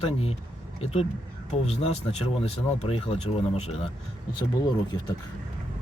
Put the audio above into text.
Та ні. І тут повз нас на червоний сигнал проїхала червона машина. Ну, це було років так.